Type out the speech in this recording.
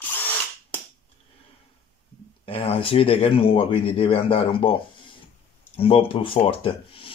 Si vede che è nuova, quindi deve andare un po' più forte.